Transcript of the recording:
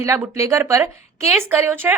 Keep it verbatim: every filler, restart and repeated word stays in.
મહિલા બુટલેગર પર કેસ કર્યો છે.